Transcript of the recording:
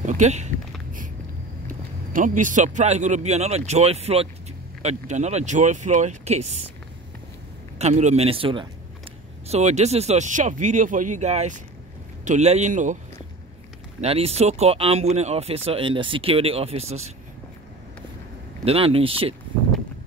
Okay? Don't be surprised, it's going to be another George Floyd case coming to Minnesota. So this is a short video for you guys to let you know that these so-called ambulance officer and the security officers, they're not doing shit.